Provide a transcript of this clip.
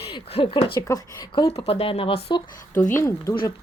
Коротше, коли попадає на вас сок, то він дуже.